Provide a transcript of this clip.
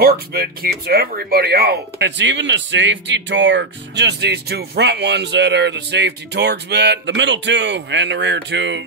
Torx bit keeps everybody out. It's even the safety Torx. Just these two front ones that are the safety Torx bit. The middle two and the rear two.